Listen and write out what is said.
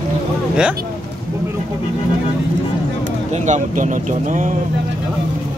Yeah? Tenga mutonotono.